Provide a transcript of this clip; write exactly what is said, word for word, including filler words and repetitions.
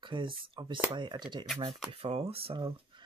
because obviously I did it in red before, so.